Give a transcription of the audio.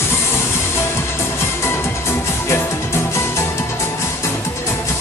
Yes.